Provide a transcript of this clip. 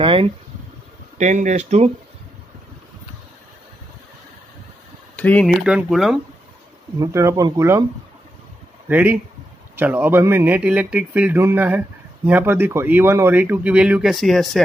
9 10 raise to 3 newton coulomb, newton upon coulomb. Ready? चलो अब हमें net electric field ढूंढना है। यहाँ पर देखो E1 और E2 की वैल्यू कैसी है, सेम।